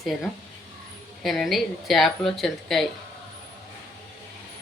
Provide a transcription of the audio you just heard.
ఓకేనండి, ఇది చేపలు చింతకాయ.